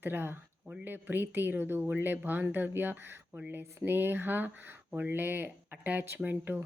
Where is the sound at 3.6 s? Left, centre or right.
Right.